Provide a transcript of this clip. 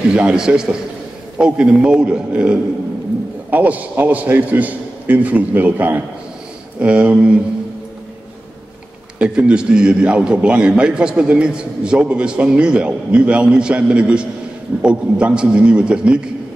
Jaren 60. Ook in de mode. Alles heeft dus invloed met elkaar. Ik vind dus die auto belangrijk. Maar ik was me er niet zo bewust van. Nu wel. Nu wel. Nu ben ik dus ook dankzij die nieuwe techniek.